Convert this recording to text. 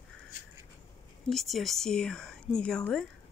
Листья все не вялые.